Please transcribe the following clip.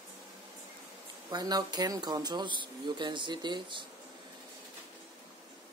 Right now can controls, you can see this.